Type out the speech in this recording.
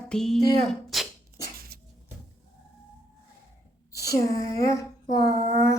T. 4.